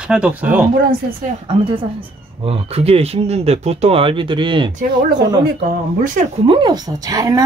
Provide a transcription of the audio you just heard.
하나도 없어요. 물 안 샜어요. 아무 데도 안 샜어요. 그게 힘든데 보통 RV들이 제가 올라가 보니까 물샐 구멍이 없어. 잘.